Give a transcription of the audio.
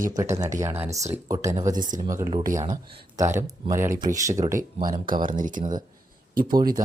പ്രിയപ്പെട്ട നടിയാണ് അനുശ്രീ. ഒട്ടനവധി സിനിമകളിലൂടെയാണ് താരം മലയാളി പ്രേക്ഷകരുടെ മനം കവർന്നിരിക്കുന്നത്. ഇപ്പോഴിതാ.